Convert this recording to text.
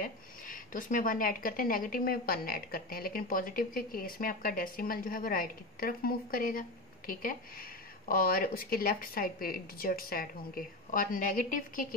तो उसमें 1 ऐड करते हैं, नेगेटिव में 1 ऐड करते हैं, लेकिन पॉजिटिव के केस में आपका डेसिमल जो है वो राइट की तरफ मूव करेगा, ठीक है, और उसके लेफ्ट साइड पे डिजिट्स ऐड होंगे। और नेगेटिव के